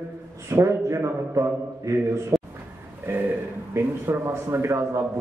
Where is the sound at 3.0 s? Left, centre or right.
Right.